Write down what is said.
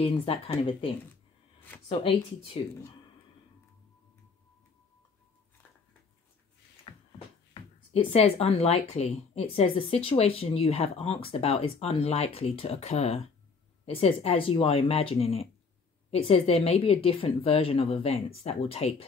That kind of a thing. So 82. It says unlikely. It says the situation you have asked about is unlikely to occur. It says as you are imagining it. It says there may be a different version of events that will take